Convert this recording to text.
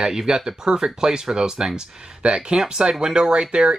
You've got the perfect place for those things. That campside window right there